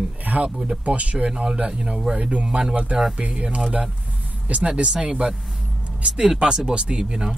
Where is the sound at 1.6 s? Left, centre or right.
Right.